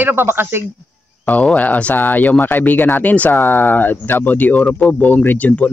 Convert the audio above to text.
Mayroon pa ba kasi? Oo, sa yung mga kaibigan natin sa Davao de Oro po, buong region po.